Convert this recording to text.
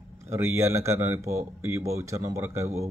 റിയാലിനൊക്കെ ഇപ്പോൾ ഈ വൗച്ചർ നമ്പറൊക്കെ.